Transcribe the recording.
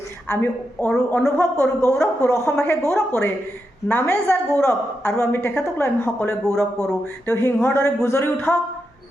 আমি অনুভৱ কৰোঁ, গৌৰৱ কৰোঁ, অসমবাসীয়ে গৌৰৱ কৰে, নামে যাৰ গৌৰৱ, আৰু আমি তেখেতক লৈ আমি সকলোৱে গৌৰৱ কৰোঁ। তেওঁ সিংহৰ দৰে গুজৰি উঠক।